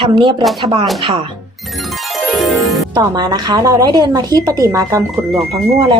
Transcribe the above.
ทำเนียบรัฐบาลค่ะ ต่อมานะคะเราได้เดินมาที่ประติมากรรมขุนหลวงพะงั่วและ